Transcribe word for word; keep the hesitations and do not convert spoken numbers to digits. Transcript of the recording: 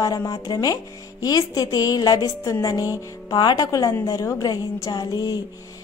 మాత్రమే ఈ స్థితి లభిస్తుందని పాఠకులందరూ గ్రహించాలి.